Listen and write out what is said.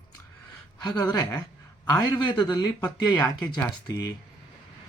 ಹಾಗಾದರೆ ಆಯುರ್ವೇದದಲ್ಲಿ ಪಥ್ಯ ಯಾಕೆ ಜಾಸ್ತಿ?